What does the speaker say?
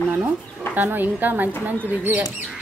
తను ఇంకా మంచి మంచి విజయ.